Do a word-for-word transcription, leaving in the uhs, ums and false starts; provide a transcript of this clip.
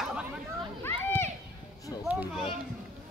Zo goeie bal.